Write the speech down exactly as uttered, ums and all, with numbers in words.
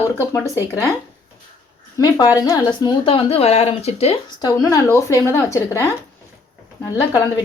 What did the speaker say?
ஒரு கப் மட்டும் சேர்க்குறேன். இனிமேல் பாருங்கள், நல்லா ஸ்மூத்தாக வந்து வர ஆரம்பிச்சிட்டு. ஸ்டவ்னு நான் லோ ஃப்ளேமில் தான் வச்சுருக்கிறேன். நல்லா கலந்து.